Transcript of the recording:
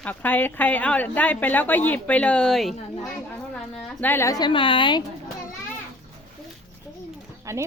เอาใครใครเอาได้ไปแล้วก็หยิบไปเลย ได้แล้วใช่ไหม อันนี้